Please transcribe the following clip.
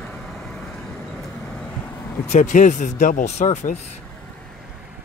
Except his is double surface.